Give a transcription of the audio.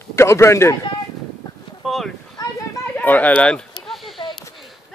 Go, Brendan! Or Ellen.